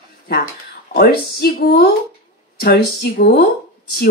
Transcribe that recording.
자, 얼씨구, 절씨구,